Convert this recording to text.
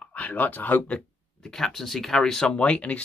I like to hope the captaincy carries some weight and he